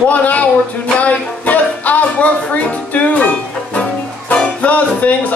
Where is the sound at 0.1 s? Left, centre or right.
Left.